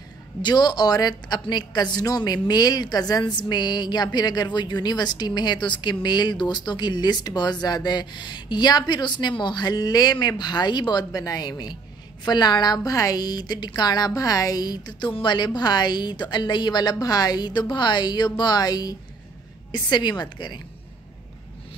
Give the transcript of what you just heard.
जो औरत अपने कज़नों में, मेल कज़न्स में, या फिर अगर वो यूनिवर्सिटी में है तो उसके मेल दोस्तों की लिस्ट बहुत ज़्यादा है, या फिर उसने मोहल्ले में भाई बहुत बनाए हुए, फलाना भाई तो टिकाना भाई तो तुम वाले भाई तो अल्लाह ये वाला भाई तो भाई ओ भाई, इससे भी मत करें।